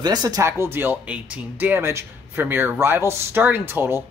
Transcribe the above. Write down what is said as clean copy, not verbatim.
This attack will deal 18 damage from your rival's starting total.